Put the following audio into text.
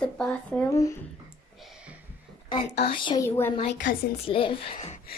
The bathroom, and I'll show you where my cousins live.